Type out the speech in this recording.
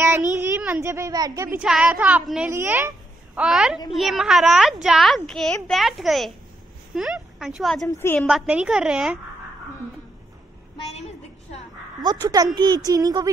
Any जी मंजे पे बैठ के बिछाया था अपने लिए और ये महाराज जाके बैठ गए। अंशु आज हम सेम बात नहीं कर रहे हैं। My name is Diksha. वो छुटंकी चीनी को भी।